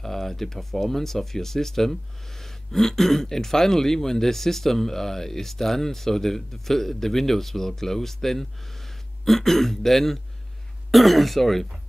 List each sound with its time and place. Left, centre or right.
0.0 s speech: centre